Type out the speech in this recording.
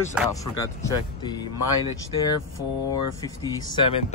I forgot to check the mileage there for 57.